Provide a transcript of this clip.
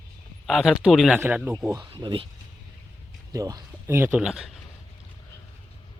આખરે તોડી નાખેલા ડોકો બધી. જો, અહીંયા તોડી નાખે.